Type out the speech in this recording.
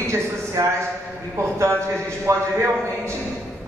Mídias sociais, importante que a gente pode realmente.